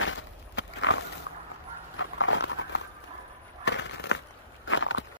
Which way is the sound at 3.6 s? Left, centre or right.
Left.